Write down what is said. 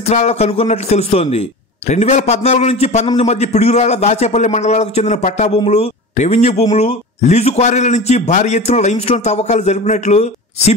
రాళ్ల కనుగొన్నట్లు తెలుస్తోంది. 2014 నుంచి 19 మధ్య పిడుగురాళ్ల, దాచేపల్లి మండలాలకు చెందిన పట్టా భూములు, రెవెన్యూ భూములు, లీజు క్వారీల నుంచి భారీ ఎత్తున లైమ్ స్టోన్ తవ్వకాలు జరిపినట్లు.